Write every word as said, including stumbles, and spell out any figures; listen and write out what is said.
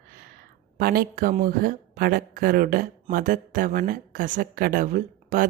பனைக்கமுக படக்கருட மதத்தவன கசக்கடவுள்.